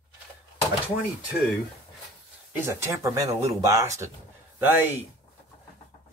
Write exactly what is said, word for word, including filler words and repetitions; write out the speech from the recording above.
A twenty-two is a temperamental little bastard. They...